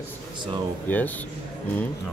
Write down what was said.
So Yes.